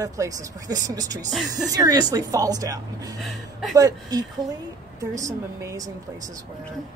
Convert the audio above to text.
Of places where this industry seriously falls down. But equally, there's some amazing places where